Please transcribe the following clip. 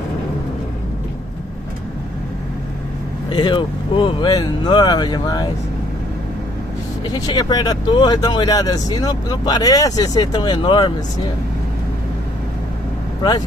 Meu povo, é enorme demais. A gente chega perto da torre, dá uma olhada assim, não parece ser tão enorme assim, ó.